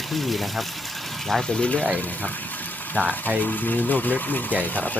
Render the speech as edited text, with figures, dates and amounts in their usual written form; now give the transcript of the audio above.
ที่นะครับ ย้ายไปเรื่อยๆนะครับ จะใครมีลูกเล็กลูกใหญ่ครับเอาไป